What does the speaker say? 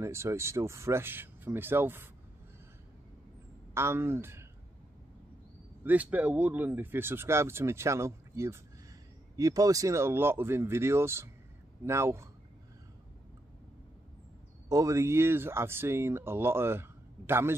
So it's still fresh for myself. And this bit of woodland, if you're subscribed to my channel, you've probably seen it a lot within videos. Now, over the years, I've seen a lot of damage.